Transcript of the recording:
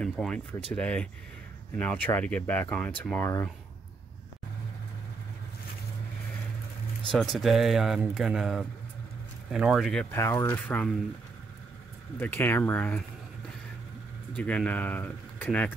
Point for today, and I'll try to get back on it tomorrow. So today I'm gonna, in order to get power from the camera, you're gonna connect